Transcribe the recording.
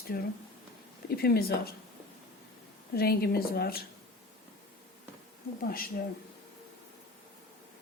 İstiyorum. İpimiz var. Rengimiz var. Başlıyorum.